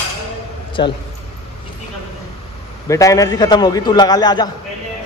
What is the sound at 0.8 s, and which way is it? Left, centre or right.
Speech, centre.